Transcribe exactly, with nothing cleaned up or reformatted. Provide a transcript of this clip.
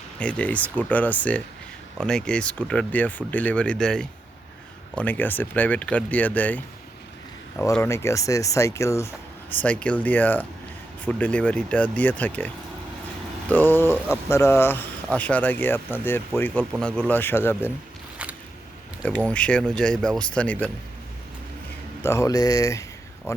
এই যে স্কুটার আছে, অনেকে স্কুটার দিয়ে ফুড ডেলিভারি দেয়, অনেকে আছে প্রাইভেট কার দিয়ে দেয়, আবার অনেকে আছে সাইকেল সাইকেল দিয়া ফুড ডেলিভারিটা দিয়ে থাকে। তো আপনারা আসার আগে আপনাদের পরিকল্পনাগুলো সাজাবেন এবং সে অনুযায়ী ব্যবস্থা নেবেন, তাহলে।